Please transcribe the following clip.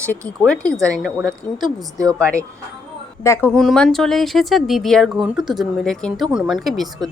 সে কী করে ঠিক জানি না, ওরা কিন্তু বুঝতেও পারে। দেখো হনুমান চলে এসেছে, দিদি আর ঘন্টু দুজন মিলে কিন্তু হনুমানকে বিস্কুট।